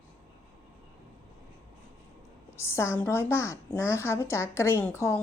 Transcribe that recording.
300 บาทนะคะพี่จ๋ากริ่งคลอง